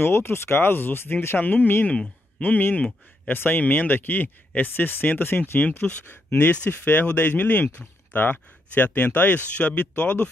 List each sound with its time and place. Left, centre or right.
0.0 s speech: left
3.3 s speech: left